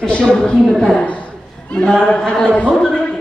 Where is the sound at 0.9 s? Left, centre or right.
Left.